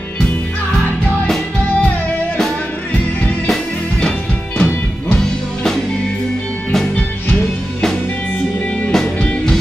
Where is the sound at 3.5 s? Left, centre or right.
Centre.